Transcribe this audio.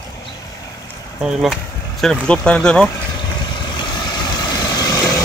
일로 와. 쟤네 무섭다는데 너?